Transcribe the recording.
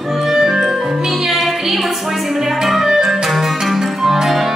Меняет климат свой земля.